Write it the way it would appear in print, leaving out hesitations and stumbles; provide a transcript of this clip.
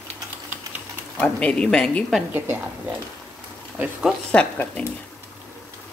और मेरी मैगी बन के तैयार हो जाएगी और इसको सर्व कर देंगे।